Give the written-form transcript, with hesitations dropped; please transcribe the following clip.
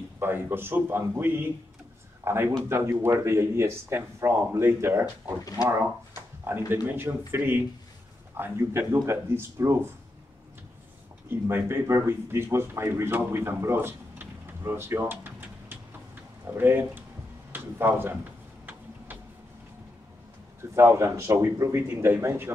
By Gosup and Gui, and I will tell you where the idea stem from later or tomorrow. And in dimension 3, and you can look at this proof in my paper, this was my result with Ambrosio Cabré, 2000. 2000. So we prove it in dimension